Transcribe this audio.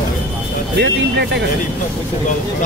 भैया 3 प्लेटें कर।